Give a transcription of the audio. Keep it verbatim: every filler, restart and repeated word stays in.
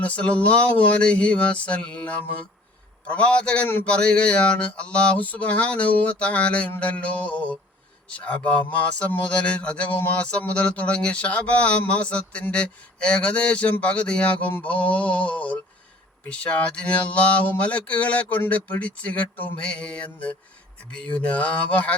സല്ലല്ലാഹു അലൈഹി വസല്ലം പ്രവാചകൻ പറയുകയാണ്, അല്ലാഹു സുബ്ഹാനഹു വ തആലയുണ്ടല്ലോ, ശഅബാൻ മാസം മുതൽ റജബ് മാസം മുതൽ തുടങ്ങി ശഅബാൻ മാസത്തിന്റെ ഏകദേശം പകുതിയാകുമ്പോൾ പിശാചിനെ അള്ളാഹു മലക്കുകളെ കൊണ്ട് പിടിച്ചു കെട്ടുമേ എന്ന് നബിയുനാ.